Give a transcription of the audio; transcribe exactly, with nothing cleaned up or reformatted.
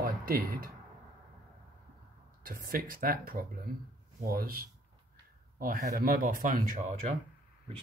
I did to fix that problem was I had a mobile phone charger which